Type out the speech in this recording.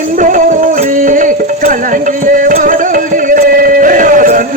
நின்றோருகி கலங்கியே வாடுகிறேன்.